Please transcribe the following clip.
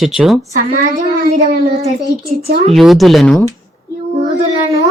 సమాజ మందిరములో తర్కించుచు యూదులను. యూదులను.